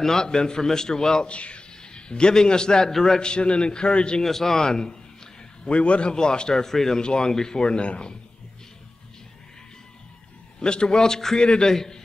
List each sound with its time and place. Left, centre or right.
0.0 s a man's voice: centre
1.2 s a man's voice: left
2.9 s a man's voice: centre
3.2 s speech: left
4.2 s a man's voice: centre
5.6 s a man's voice: left; by 7.0 s centre
7.0 s speech: centre
10.6 s a man's voice: left